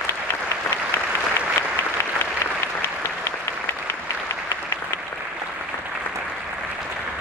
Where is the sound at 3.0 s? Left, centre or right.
Left.